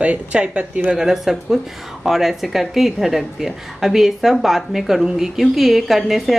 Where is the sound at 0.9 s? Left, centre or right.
Centre.